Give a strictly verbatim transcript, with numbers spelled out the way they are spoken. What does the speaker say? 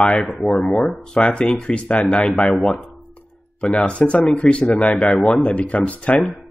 Five or more. So I have to increase that nine by one. But now since I'm increasing the nine by one, that becomes ten.